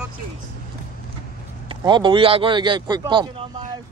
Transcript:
Oh, but we got to go to get a quick pump.